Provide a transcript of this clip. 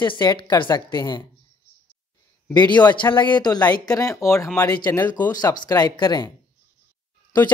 से सेट कर सकते हैं। वीडियो अच्छा लगे तो लाइक करें और हमारे चैनल को सब्सक्राइब करें। तो।